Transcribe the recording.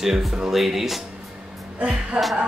Too, for the ladies.